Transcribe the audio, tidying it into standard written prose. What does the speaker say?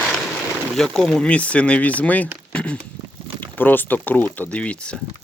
В якому місці не візьми, просто круто, дивіться.